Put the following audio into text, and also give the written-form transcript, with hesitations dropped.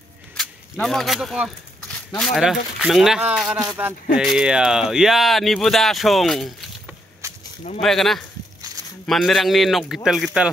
Nama aganjok. Aro nang·na? Iya, ia niboda song. Mai agana? Manderangni nok gital gital.